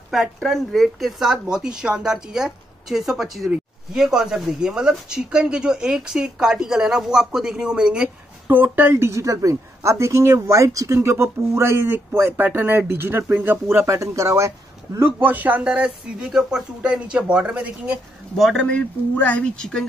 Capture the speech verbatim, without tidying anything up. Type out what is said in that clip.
Pattern rate के साथ बहुत ही शानदार चीज है, छह सौ पच्चीस रुपए। ये कॉन्सेप्ट देखिए, मतलब चिकन के जो एक से एक आर्टिकल है ना वो आपको देखने को मिलेंगे। Total digital print आप देखेंगे, व्हाइट चिकन के ऊपर पूरा ये पैटर्न है, डिजिटल प्रिंट का पूरा पैटर्न करा हुआ है। लुक बहुत शानदार है। सीधे के ऊपर सूट है, नीचे बॉर्डर में देखेंगे, बॉर्डर में भी पूरा हैवी चिकन।